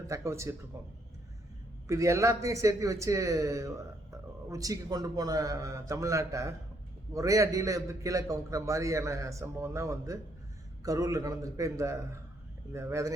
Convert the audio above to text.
தக்க வச்சுக்கிட்டு இருக்கோம். இப்போ இது எல்லாத்தையும் சேர்த்து வச்சு உச்சிக்கு கொண்டு போன தமிழ்நாட்டை ஒரே அடியில் வந்து கீழே கவுக்கிற மாதிரியான சம்பவம் தான் வந்து கரூரில் நடந்திருக்க இந்த இந்த வேதனை.